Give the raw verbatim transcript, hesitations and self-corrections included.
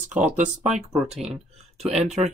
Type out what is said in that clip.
Called the spike protein to enter.